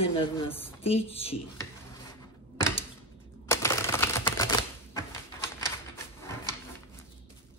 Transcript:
Iznenadno stići.